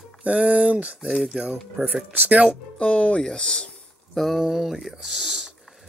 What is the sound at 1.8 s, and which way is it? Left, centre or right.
Speech, right.